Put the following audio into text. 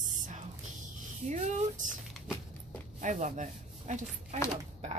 So cute. I love it. I love bags.